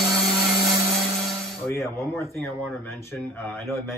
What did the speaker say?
Oh yeah, one more thing I want to mention. I know I mentioned